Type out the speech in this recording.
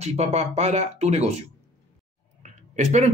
Salchipapa para tu negocio. Espero.